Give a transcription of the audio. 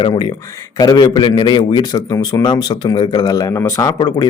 பெற முடியும். கருவேப்பிலை நிறைய உயிர் சத்தும் சுண்ணாம்பு சத்தும் இருக்கிறதால நம்ம சாப்பிடக்கூடிய